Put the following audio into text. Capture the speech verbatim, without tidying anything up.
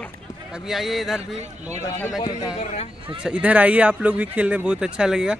अभी आइए इधर भी, बहुत अच्छा मैच होता है। अच्छा, इधर आइए आप लोग भी खेलने, बहुत अच्छा लगेगा।